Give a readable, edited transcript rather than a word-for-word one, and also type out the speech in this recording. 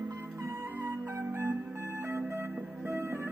(no speech)